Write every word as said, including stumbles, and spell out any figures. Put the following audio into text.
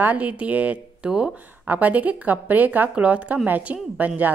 लीजिए तो आपका देखिए कपड़े का क्लॉथ का मैचिंग बन जाता।